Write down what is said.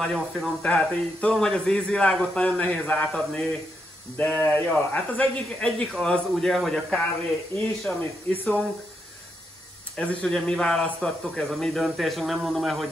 Nagyon finom, tehát így tudom, hogy az ízvilágot nagyon nehéz átadni, de ja, hát az egyik az ugye, hogy a kávé is, amit iszunk, ez is ugye mi választottuk, ez a mi döntésünk, nem mondom el, hogy.